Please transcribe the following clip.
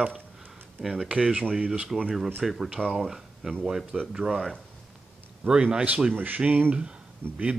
And occasionally you just go in here with a paper towel and wipe that dry. Very nicely machined and bead.